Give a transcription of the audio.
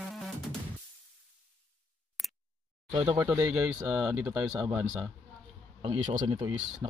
So ito for today guys, andito tayo sa Avanza. Ang issue kasi nito is